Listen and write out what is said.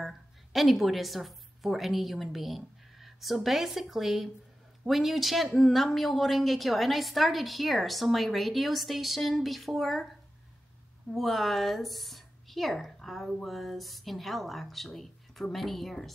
Any Buddhist or for any human being. So basically, when you chant Nam-myoho Renge Kyo, and I started here, so my radio station before was here. I was in hell actually for many years.